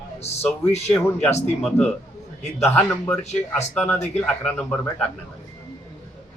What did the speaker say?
2600हून जास्ती मतं ही 10 नंबरचे असताना देखील 11 नंबरमध्ये टाकण्यात आली.